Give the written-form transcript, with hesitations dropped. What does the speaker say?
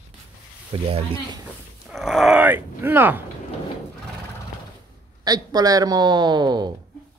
Hogy ellik. Aj, na! Egy Palermo!